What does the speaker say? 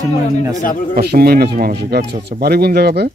ভারসাম্যহীন আছে মানসিক। আচ্ছা আচ্ছা, বাড়ি কোন জায়গাতে?